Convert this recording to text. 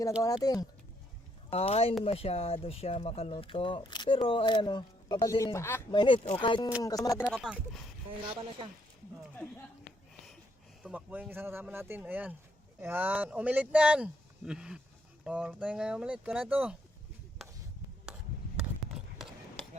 Ginagawa natin. Ay, hindi masyado siya makaluto. Pero, ayan o. Papansin niyo, mainit. O, kahit kasama natin na kapa. Nahihirapan na siya. Oh. Tumakbo yung isang kasama natin. Ayan. Ayan. Umilit na yan. O, tayo ngayon umilit. Ko na to.